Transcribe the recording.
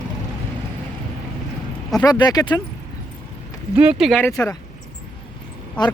আপনারা দেখেছেন দু একটি গাড়ি ছাড়া আর।